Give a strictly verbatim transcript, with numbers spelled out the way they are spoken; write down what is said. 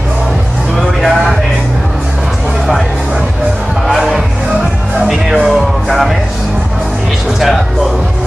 Todo irá en como Spotify, pagar un dinero cada mes y escuchar todo.